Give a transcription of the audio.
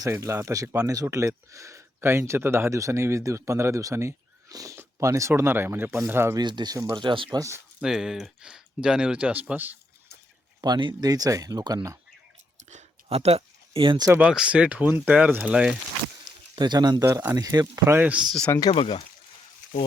साईडला आताशी पाणी सुटलेत काहींचे, तर 10 दिवसांनी, 20 दिवस, 15 दिवसांनी पाणी सोडणार आहे. म्हणजे 15-20 डिसेंबरच्या आसपास, जानेवारीच्या आसपास पाणी द्यायचं आहे लोकांना. आता यांचा बाग सेट होऊन तयार झाला आहे. त्याच्यानंतर आणि हे फळाची संख्या बघा.